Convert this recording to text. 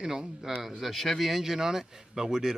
the Chevy engine on it, but we did